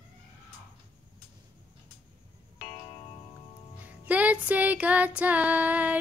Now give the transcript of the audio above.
Let's take our time.